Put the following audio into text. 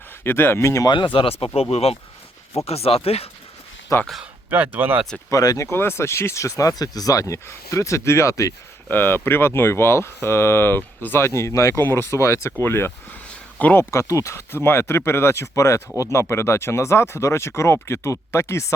Іде мінімальна. Зараз спробую вам показати. Так, 5,12 передні колеса, 6,16 задні. 39-й приводной вал задній, на якому розсувається колія. Коробка тут має три передачі вперед, одна передача назад. До речі, коробки тут такі.